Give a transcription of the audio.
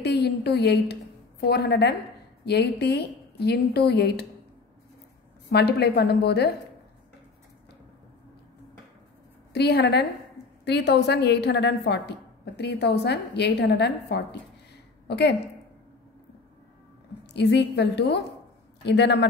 Into 8, 480 into 8 multiply பண்ணும்போது 3840, 3840. Okay, is equal to இதை நம்ம.